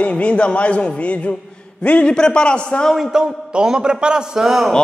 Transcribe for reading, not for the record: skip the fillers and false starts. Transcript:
Bem-vindo a mais um vídeo. Vídeo de preparação, então toma preparação.